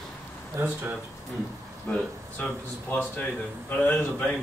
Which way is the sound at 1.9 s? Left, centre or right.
Left.